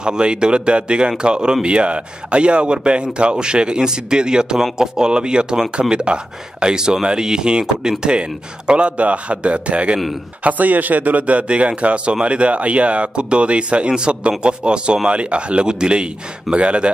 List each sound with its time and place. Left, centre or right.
0.0 s a man's voice: right
10.4 s a man's voice: right